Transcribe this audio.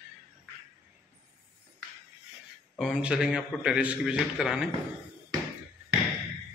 अब हम चलेंगे आपको टेरेस की विजिट कराने।